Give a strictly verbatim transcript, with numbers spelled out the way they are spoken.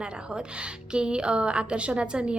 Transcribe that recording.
आहोत की आकर्षणाचा नियम.